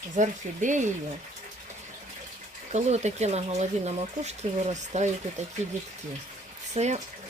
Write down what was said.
З орхідеєю, коли отаке на голові, на макушці виростають отакі дітки. Це